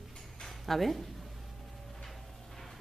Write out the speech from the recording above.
A ver.